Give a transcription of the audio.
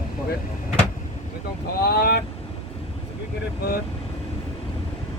ไม่ต้องถอด สวิตช์ไม่ได้เปิด